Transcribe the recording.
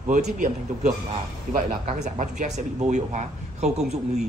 Với thiết bị âm thanh thông thường, và như vậy là các cái dạng bass trung chép sẽ bị vô hiệu hóa, không công dụng gì.